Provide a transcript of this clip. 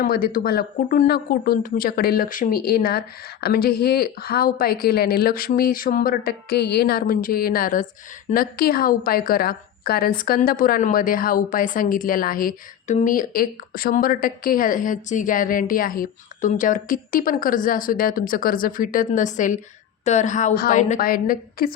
मध्ये तुम्हाला कुठून ना कुठून तुमच्याकडे लक्ष्मी येणार. म्हणजे हा उपाय केल्याने लक्ष्मी 100% येणार म्हणजे येणारच. नक्की हा उपाय करा, कारण स्कंदपुराणमध्ये हा उपाय सांगितलेला आहे. तुम्ही एक 100% ह्याची गॅरंटी आहे. तुमच्यावर किती पण कर्ज असू द्या, तुमचं कर्ज फिटत नसेल तर हा उपाय नक्कीच.